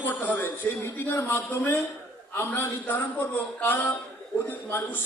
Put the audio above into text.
করতে হবে। সেই মিটিং এর মাধ্যমে আমরা নির্ধারণ করব কারা মানে।